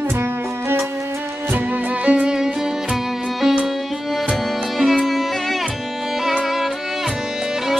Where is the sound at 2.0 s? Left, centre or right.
Right.